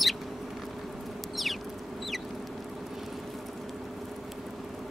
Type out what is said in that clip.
(no speech)